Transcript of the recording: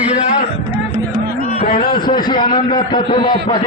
कैलासवासी आनंद तत्वबा पाटील.